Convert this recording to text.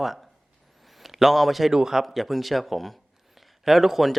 อะ ลองเอาไปใช้ดูครับ อย่าเพิ่งเชื่อผม แล้วทุกคนจะ